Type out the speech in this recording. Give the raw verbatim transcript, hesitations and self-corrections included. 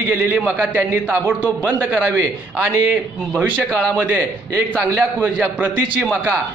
गेलेली मका त्यांनी ताबडतोब बंद करावी आणि भविष्य काळामध्ये एक चांगल्या प्रतीची मका.